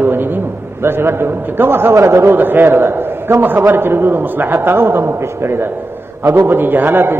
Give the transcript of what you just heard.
ونی دي. نو داسې غټ چې کومه خبره د دوی د خیر ده، کومه خبره چې د دوی د مصلحت هغه ته مو پیش کړې ده، او دوی په دې جهالت.